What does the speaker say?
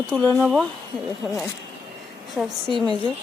তুলে নেবো। এখানে সব সিম, এই যে।